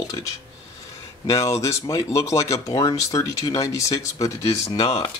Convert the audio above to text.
Voltage. Now, this might look like a Bourns 3296, but it is not.